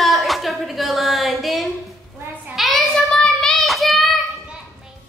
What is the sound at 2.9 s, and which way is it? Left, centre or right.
Child singing, centre.